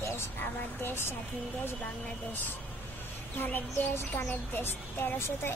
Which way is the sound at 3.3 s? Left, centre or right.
Left.